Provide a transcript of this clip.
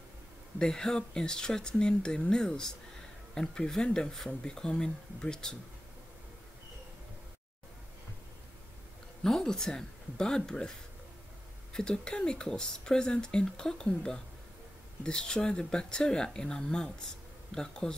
They help in strengthening the nails and prevent them from becoming brittle. Number 10. Bad breath. Phytochemicals present in cucumber destroy the bacteria in our mouths that cause